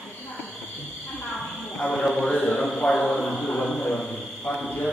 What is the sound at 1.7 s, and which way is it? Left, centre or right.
A man's voice, left.